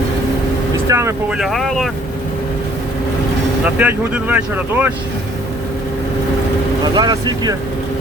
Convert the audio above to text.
Місцями повилягало. На 5 годин вечора дощ. А зараз тільки.